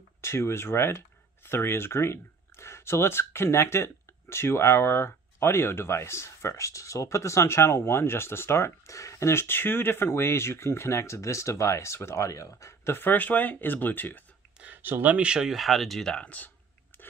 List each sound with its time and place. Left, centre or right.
0.2 s speech: left
12.9 s speech: left
14.6 s speech: right; by 16.5 s left
16.9 s a sound: left